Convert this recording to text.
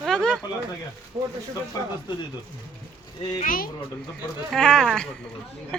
बघू. जबरदस्त देतो, एक नंबर हॉटेल, जबरदस्त. हा. वाटलं.